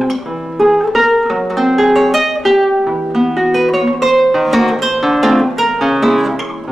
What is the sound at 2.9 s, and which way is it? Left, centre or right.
Music, centre.